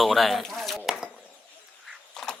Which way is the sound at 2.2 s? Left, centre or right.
Centre.